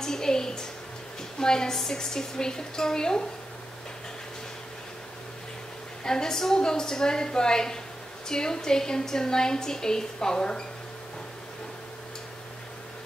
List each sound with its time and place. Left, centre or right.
0.0 s a sound: centre
1.4 s a woman's voice: centre
6.0 s a woman's voice: centre